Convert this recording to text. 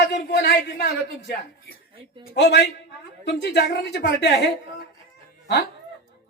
अजून कोण आहे ती माग तुमच्या? हो बाई, तुमची जागरणाची पार्टी आहे हा?